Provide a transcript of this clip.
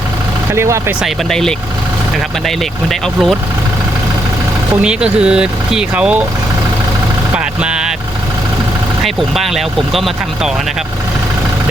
เขาเรียกว่าไปใส่บันไดเหล็กนะครับ บันไดเหล็กบันไดออฟโรด พวกนี้ก็คือพี่เขา ปาดมา ให้ผมบ้างแล้ว ผมก็มาทำต่อนะครับ